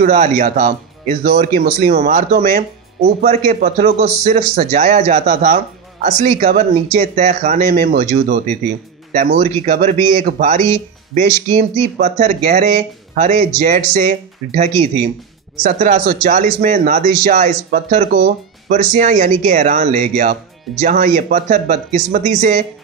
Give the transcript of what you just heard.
चुरा लिया था। इस दौर की मुस्लिम इमारतों में ऊपर के पत्थरों को सिर्फ सजाया जाता था, असली कब्र नीचे तहखाने में मौजूद होती थी। तैमूर की कब्र भी एक भारी बेशकीमती पत्थर गहरे हरे जेट से ढकी थी। 1740 में नादिर शाह इस पत्थर को पर्सिया यानी कि ईरान ले गया, जहां यह पत्थर बदकिस्मती से।